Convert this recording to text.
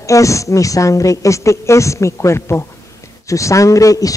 Es mi sangre, este es mi cuerpo. Su sangre y su